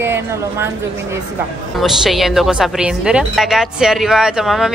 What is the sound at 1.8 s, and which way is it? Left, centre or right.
A woman's voice, centre.